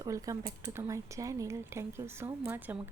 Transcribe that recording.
Welcome back to my channel. Thank you so much আমাকে।